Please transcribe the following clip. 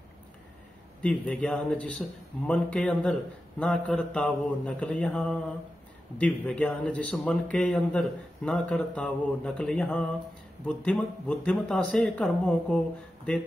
दिव्य ज्ञान जिस मन के अंदर, ना करता वो नकल यहाँ। दिव्य ज्ञान जिस मन के अंदर, ना करता वो नकल यहाँ। बुद्धिमत्ता से कर्मों को।